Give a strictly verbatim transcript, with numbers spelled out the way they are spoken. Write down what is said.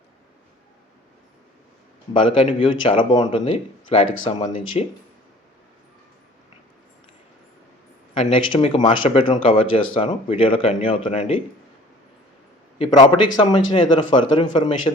Balcony view చాలా బాగుంటుంది ఫ్లాట్కి సంబంధించి. అండ్ నెక్స్ట్ మీకు master bedroom cover చేస్తాను. వీడియోలో కంటిన్యూ అవుతుందండి. ఈ ప్రాపర్టీకి సంబంధించిన ఏదైనా ఫర్దర్ ఇన్ఫర్మేషన్.